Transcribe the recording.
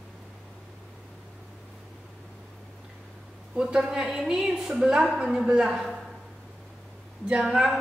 Puternya ini sebelah menyebelah, jangan